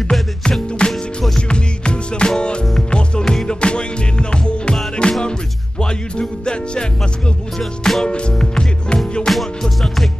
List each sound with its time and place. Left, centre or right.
0.4 s music: left
7.5 s music: centre
8.0 s music: left
9.3 s music: centre